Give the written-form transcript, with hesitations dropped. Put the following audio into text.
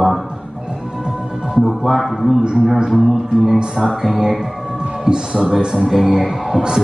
Quarto. O meu quarto de um dos milhões do mundo que ninguém sabe quem é, e se soubessem quem é, o que